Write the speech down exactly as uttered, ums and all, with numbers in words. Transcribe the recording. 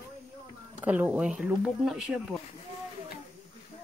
Kaluoy. Lubog na siya ba?